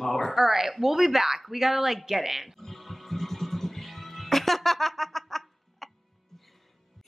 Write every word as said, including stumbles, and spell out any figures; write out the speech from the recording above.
All right, we'll be back. We gotta like get in.